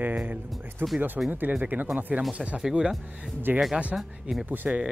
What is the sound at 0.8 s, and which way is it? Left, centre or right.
Speech, right.